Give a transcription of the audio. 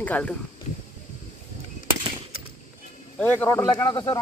निकाल दो। एक रोड लगना तो।